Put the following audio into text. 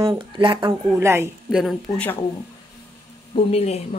Lahat ng kulay. Ganun po siya kung bumili.